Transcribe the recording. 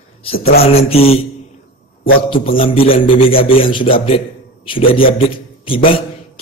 Setelah nanti waktu pengambilan BBKB yang sudah diupdate tiba,